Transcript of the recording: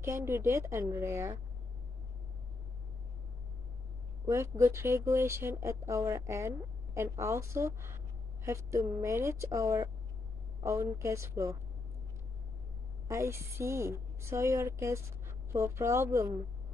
Can do that, Andrea. We've got regulation at our end and also have to manage our own cash flow. I see. So your cash flow problem.